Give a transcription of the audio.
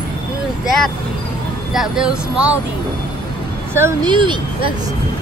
Who's that dude? That little small dude. So newbie. Let's.